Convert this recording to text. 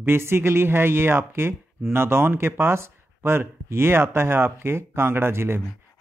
Basically है ये आपके नदौन के पास, पर ये आता है आपके कांगड़ा ज़िले में।